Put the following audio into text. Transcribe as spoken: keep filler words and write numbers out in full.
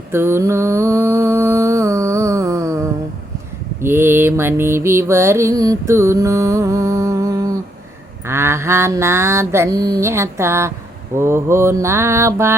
తును ఏమని వివరింతును? ఆహా నా ధన్యత, ఓహో నా.